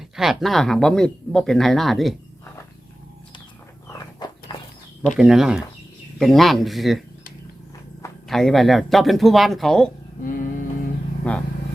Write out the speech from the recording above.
คาดหน้าหางบ่มีบ่เป็นไฮหน้าดิ บ่เป็นไฮหน้าเป็นงานซื่อๆไถไปแล้ว เจ้าเป็นผู้วานเขา อืม อ่า